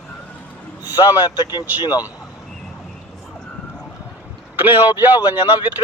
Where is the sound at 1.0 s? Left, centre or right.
Right.